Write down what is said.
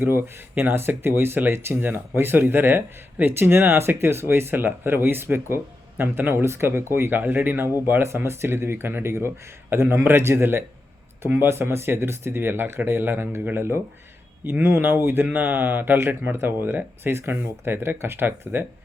ಏನು ಆಸಕ್ತಿ ವಹಿಸಲ್ಲ ಹೆಚ್ಚಿನ ಜನ. ವಹಿಸೋರು ಇದ್ದಾರೆ, ಆದರೆ ಹೆಚ್ಚಿನ ಜನ ಆಸಕ್ತಿ ವಹಿಸಲ್ಲ. ಆದರೆ ವಹಿಸಬೇಕು, ನಮ್ಮತನ ಉಳಿಸ್ಕೋಬೇಕು. ಈಗ ಆಲ್ರೆಡಿ ನಾವು ಭಾಳ ಸಮಸ್ಯೆಲಿದ್ದೀವಿ ಕನ್ನಡಿಗರು, ಅದು ನಮ್ಮ ರಾಜ್ಯದಲ್ಲೇ ತುಂಬ ಸಮಸ್ಯೆ ಎದುರಿಸ್ತಿದ್ದೀವಿ ಎಲ್ಲ ಕಡೆ, ಎಲ್ಲ ರಂಗಗಳಲ್ಲೂ. ಇನ್ನೂ ನಾವು ಇದನ್ನು ಟಾಲ್ರೇಟ್ ಮಾಡ್ತಾ ಹೋದರೆ, ಸಹಿಸ್ಕೊಂಡು ಹೋಗ್ತಾಯಿದ್ರೆ ಕಷ್ಟ ಆಗ್ತದೆ.